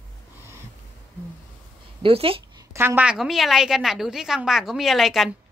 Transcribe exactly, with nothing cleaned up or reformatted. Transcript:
ดูสิข้างบ้านเขามีอะไรกันน่ะ ดูที่ข้างบ้านเขามีอะไรกัน